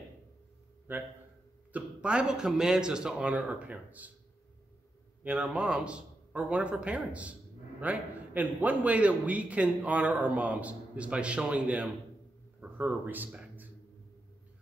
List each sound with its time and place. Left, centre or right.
0.9 s a man's voice: right
5.2 s a man's voice: centre
13.0 s speech: right